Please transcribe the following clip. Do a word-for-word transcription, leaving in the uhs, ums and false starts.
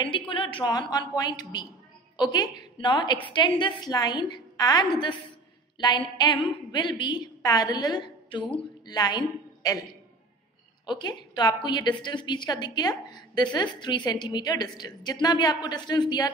Perpendicular drawn on point B. Okay, now extend this line and this line M will be parallel to line L. Okay, तो आपको ये distance बीच का दिख गया, this is three centimeter distance. जितना भी आपको distance दिया।